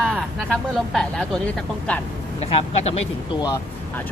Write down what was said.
นะครับเมื่อล้มแปะแล้วตัวนี้ก็จะป้องกันนะครับ ก็จะไม่ถึงตัว